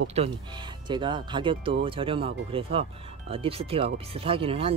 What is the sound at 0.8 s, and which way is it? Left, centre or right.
Speech, centre.